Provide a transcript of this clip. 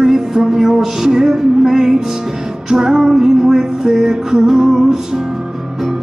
From your shipmates, drowning with their crews.